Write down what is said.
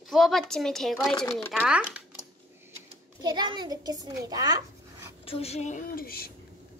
부어받침을 제거해줍니다. 계란을 넣겠습니다. 조심조심.